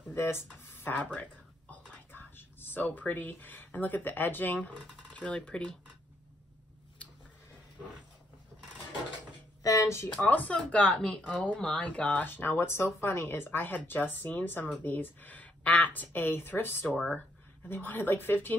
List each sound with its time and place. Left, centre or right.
0.1 s speech: left
0.9 s speech: left
1.7 s whispering: left
5.1 s speech: centre
9.6 s a sound: left
10.2 s speech: left
12.3 s speech: left
16.8 s speech: left
17.6 s speech: left